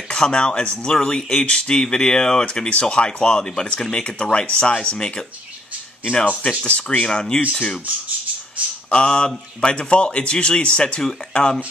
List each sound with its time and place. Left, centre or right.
0.1 s speech: centre
8.9 s speech: centre